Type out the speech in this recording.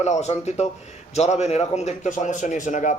অশান্তিতেও জড়াবেন, এরকম দেখতে সমস্যা নিয়ে এসেন। আগে।